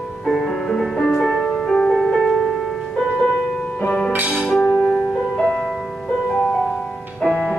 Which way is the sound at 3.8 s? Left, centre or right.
Centre.